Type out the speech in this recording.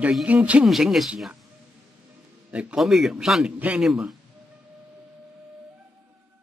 就已經清醒嘅事啦，嚟講俾楊山靈聽添嘛。